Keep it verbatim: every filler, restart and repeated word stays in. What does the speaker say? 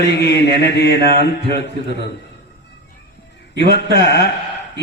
ನೆನೆದೇನ ಅಂತ ಹೇಳ್ತಿದ್ರು. ಇವತ್ತ.